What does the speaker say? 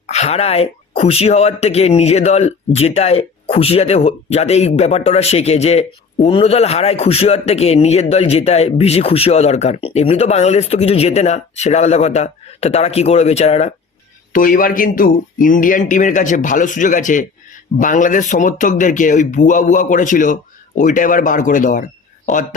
হারায় খুশি হওয়ার থেকে নিজের দল জেতায় খুশি যাতে এই ব্যাপারটা ওরা শেখে যে অন্য দল হারায় খুশি হওয়ার থেকে নিজের দল জেতায় বেশি খুশি হওয়া দরকার। এমনি তো বাংলাদেশ তো কিছু জেতে না, সেটা আলাদা কথা, তো তারা কী করবে বেচারারা। তো এবার কিন্তু ইন্ডিয়ান টিমের কাছে ভালো সুযোগ আছে বাংলাদেশ সমর্থকদেরকে ওই বুয়া বুয়া করেছিল ওইটা এবার বার করে দেওয়ার। অর্থাৎ।